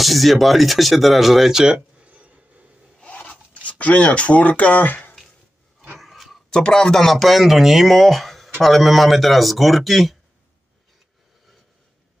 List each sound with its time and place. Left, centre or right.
0.0 s speech: centre
2.0 s a sound: right
3.1 s zipper: left
4.7 s speech: left
5.9 s a sound: centre
6.5 s speech: centre